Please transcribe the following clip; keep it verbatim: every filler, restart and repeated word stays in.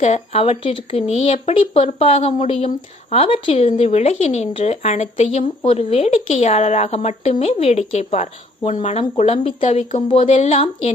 அவற்றிற்கு நீ எப்படி பொறுப்பாக முடியும்? அவற்றிலிருந்து விலகி நின்று அனைத்தையும் ஒரு வேடிக்கையாளராக மட்டுமே வேடிக்கை பார். உன் மனம் குழம்பி தவிக்கும் போதெல்லாம் என்